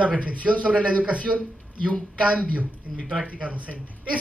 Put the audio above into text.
Reflexión sobre la educación y un cambio en mi práctica docente.